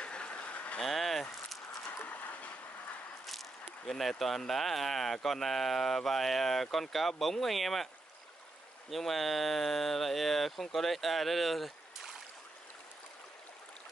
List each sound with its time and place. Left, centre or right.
0.0 s vehicle: left
0.8 s speech: centre
2.0 s a sound: left
3.3 s speech: centre
8.9 s speech: centre